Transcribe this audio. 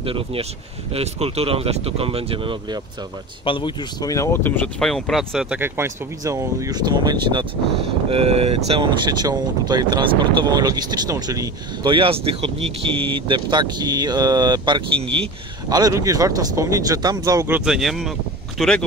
Również z kulturą, ze sztuką będziemy mogli obcować. Pan wójt już wspominał o tym, że trwają prace, tak jak Państwo widzą, już w tym momencie nad całą siecią tutaj transportową i logistyczną, czyli dojazdy, chodniki, deptaki, parkingi, ale również warto wspomnieć, że tam za ogrodzeniem, którego